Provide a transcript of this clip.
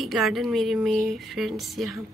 Garden मेरे में friends यहाँ।